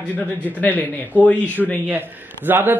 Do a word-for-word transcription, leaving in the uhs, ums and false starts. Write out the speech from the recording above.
जिन्होंने जितने लेने हैं, कोई इशू नहीं है। ज्यादा।